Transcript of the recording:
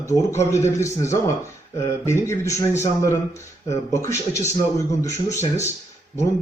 Doğru kabul edebilirsiniz ama benim gibi düşünen insanların bakış açısına uygun düşünürseniz bunun